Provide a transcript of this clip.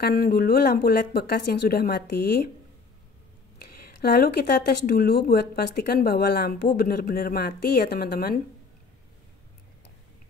Dulu lampu LED bekas yang sudah mati. Lalu kita tes dulu buat pastikan bahwa lampu benar-benar mati ya teman-teman.